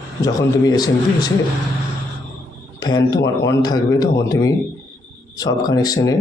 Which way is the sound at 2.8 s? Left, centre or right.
Centre.